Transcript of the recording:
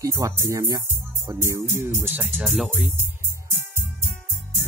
Kỹ thuật anh em nhé. Còn nếu như mà xảy ra lỗi.